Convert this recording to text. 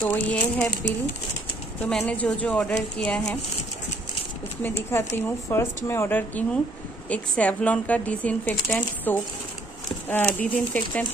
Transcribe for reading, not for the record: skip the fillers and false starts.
तो ये है बिल। तो मैंने जो जो ऑर्डर किया है उसमें दिखाती हूँ। फर्स्ट मैं ऑर्डर की हूँ एक सेवलॉन का disinfectant soap, disinfectant.